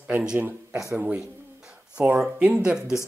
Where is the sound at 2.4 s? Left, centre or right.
Centre.